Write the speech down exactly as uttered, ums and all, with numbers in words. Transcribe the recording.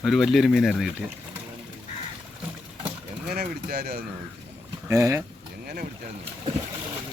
ഒരു വലിയൊരു മീനായിരുന്നു കിട്ടിയത്. എങ്ങനെ പിടിച്ചാലും അത് നോക്കി. ഏ എങ്ങനെ പിടിച്ചാലും നോക്കി.